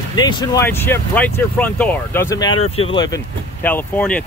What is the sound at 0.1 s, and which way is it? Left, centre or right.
Speech, centre.